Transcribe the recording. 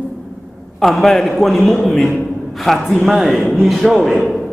ambaye alikuwa ni mu'min, hatimaye mwishowe.